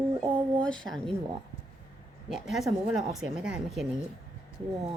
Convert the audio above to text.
โอวฉางอินวอ เนี่ยถ้าสมมุติว่าเราออกเสียงไม่ได้มาเขียนอย่างนี้ ว